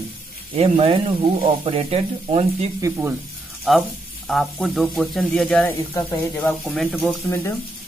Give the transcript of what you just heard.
A man who operated on sick people. अब आपको दो क्वेश्चन दिया जा रहा है, इसका सही जवाब कमेंट बॉक्स में दो।